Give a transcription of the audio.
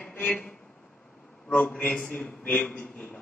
Progressive wave दिखेगा।